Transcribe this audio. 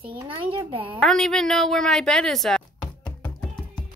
Sitting on your bed. I don't even know where my bed is at.